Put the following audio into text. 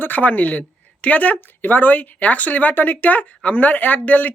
খাবার নিলেন, ঠিক আছে। এবার ওই 100 লিভার টনিকটা আপনার 1-1.5 লিটার।